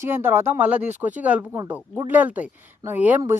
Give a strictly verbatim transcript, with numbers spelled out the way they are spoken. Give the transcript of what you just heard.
అయిన తర్వాత మళ్ళీ తీసుకొచ్చి కలుపుకుంటావు, గుడ్లు వెళ్తాయి. నువ్వు ఏం.